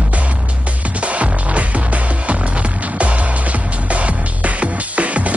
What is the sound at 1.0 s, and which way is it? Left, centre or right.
Music, right.